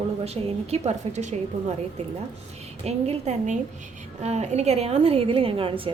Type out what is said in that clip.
പക്ഷേ എനിക്ക് പെർഫെക്റ്റ് ഷേപ്പൊന്നും അറിയത്തില്ല. എങ്കിൽ തന്നെയും എനിക്കറിയാവുന്ന രീതിയിൽ ഞാൻ കാണിച്ചു തരാം.